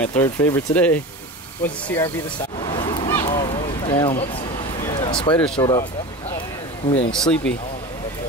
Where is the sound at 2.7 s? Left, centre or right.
Centre.